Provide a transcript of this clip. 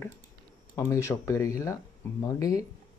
මම මේකේ ෂොප් එකට ගිහිල්ලා මගේ.